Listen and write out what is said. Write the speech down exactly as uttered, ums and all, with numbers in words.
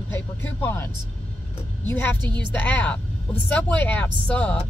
Paper coupons. You have to use the app. Well, the Subway app sucks.